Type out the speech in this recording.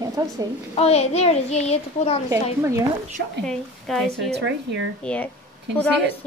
Can't I see? Oh yeah, there it is. Yeah, you have to pull down the side. Okay, come on, you're not showing. Okay, guys. Okay, so it's right here. Yeah. Can you see it?